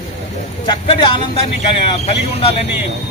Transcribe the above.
చక్కటి ఆనందాన్ని కలిగి ఉండాలని.